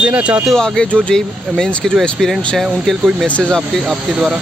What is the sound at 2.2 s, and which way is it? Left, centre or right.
Speech, centre.